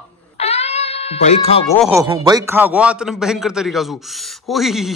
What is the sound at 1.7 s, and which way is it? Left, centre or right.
Speech, centre.